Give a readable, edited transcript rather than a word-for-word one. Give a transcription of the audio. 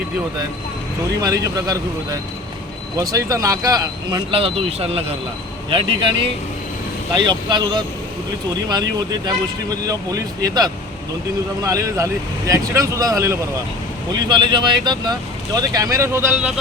किती होत आहेत, चोरीमारीचे प्रकार खूप होत आहेत. वसईचा नाका म्हटला जातो विशालनगरला. या ठिकाणी काही अपघात होतात, कुठली चोरीमारी होते. त्या गोष्टीमध्ये जेव्हा पोलीस येतात, 2-3 दिवसापूर्वी आलेले झाले, ते ॲक्सिडेंटसुद्धा झालेलं परवा. पोलीसवाले जेव्हा येतात ना, तेव्हा ते कॅमेरा शोधायला जातात.